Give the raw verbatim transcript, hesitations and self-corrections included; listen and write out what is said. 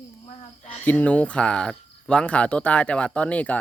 กินหนูขาหวังขาตัวตายแต่ว่าตอนนี้ก็